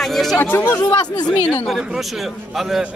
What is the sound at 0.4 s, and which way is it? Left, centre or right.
Speech, left.